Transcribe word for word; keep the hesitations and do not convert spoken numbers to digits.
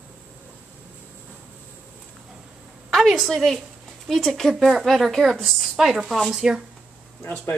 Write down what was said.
Obviously, they need to take better care of the spider problems here. Now spider.